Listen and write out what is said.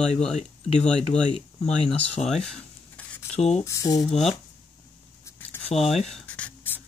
Divide by minus 5, 2 over 5.